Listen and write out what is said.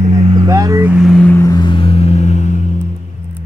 Connect the battery.